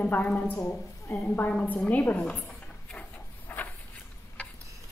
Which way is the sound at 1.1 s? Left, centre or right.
Left.